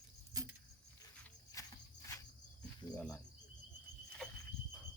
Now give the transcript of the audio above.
คืออะไร